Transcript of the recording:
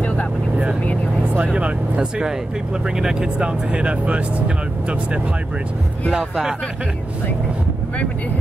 Feel that when you're performing anyway. It's like, you know, That's great. People are bringing their kids down to hear their first, you know, dubstep hybrid. Love that. Exactly. It's like a moment in